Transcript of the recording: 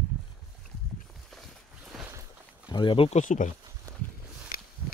Ale jablko super.